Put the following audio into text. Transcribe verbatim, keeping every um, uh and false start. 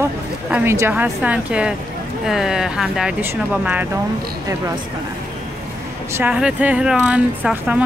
همینجا هستن که همدردیشون رو با مردم ابراز کنن. شهر تهران، ساختمان.